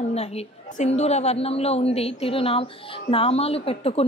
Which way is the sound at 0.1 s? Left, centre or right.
Left.